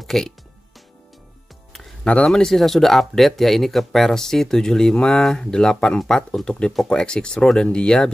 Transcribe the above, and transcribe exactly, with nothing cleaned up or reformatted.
Oke. Nah teman-teman, di sini saya sudah update ya, ini ke versi tujuh lima delapan empat untuk di Poco X enam Pro, dan dia